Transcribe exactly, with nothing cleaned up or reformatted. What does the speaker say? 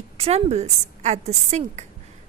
Trembles at the sink.